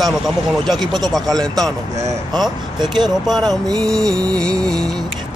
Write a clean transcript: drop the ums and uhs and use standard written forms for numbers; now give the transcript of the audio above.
Estamos con los Jackie puestos para calentarnos. Yeah. ¿Ah? Te quiero para mí.